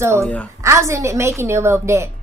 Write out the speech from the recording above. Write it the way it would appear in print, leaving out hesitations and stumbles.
So I was in it making them of that.